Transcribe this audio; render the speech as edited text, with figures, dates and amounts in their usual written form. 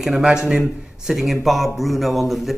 Can imagine him sitting in Bar Bruno on the lip.